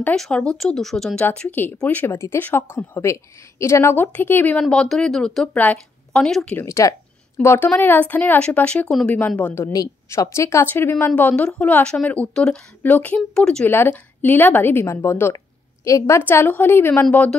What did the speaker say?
ঘন্টায় সর্বোচ্চ 200 জন যাত্রীকে পরিষেবা দিতে সক্ষম হবে। ইটানগর থেকে এই বিমানবন্দরের দূরত্ব প্রায় 15 কিলোমিটার। বর্তমানে রাজধানীর আশেপাশে কোনো বিমানবন্দর নেই। সবচেয়ে কাছের বিমানবন্দর হল আসামের উত্তর লখিমপুর জেলার লীলাবাড়ি বিমানবন্দর। একবার চালু হলেই বিমানবন্দর।